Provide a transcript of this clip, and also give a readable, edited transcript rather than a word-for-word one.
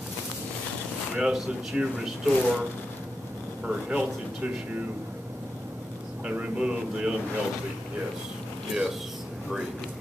We ask that you restore her healthy tissue and remove the unhealthy. Yes. Yes, agree.